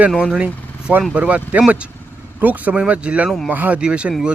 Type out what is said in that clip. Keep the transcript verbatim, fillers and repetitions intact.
નોંધણી ફોર્મ ભરવા તેમજ ટૂંક સમયમાં જિલ્લાનું મહાઅધિવેશન.